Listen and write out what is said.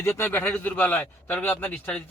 যদি আপনার ব্যাটারি দুর্বল হয় তাহলে আপনার স্টার্ট।